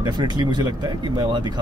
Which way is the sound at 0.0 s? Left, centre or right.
Centre.